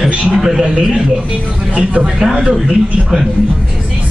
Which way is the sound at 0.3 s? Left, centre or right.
Centre.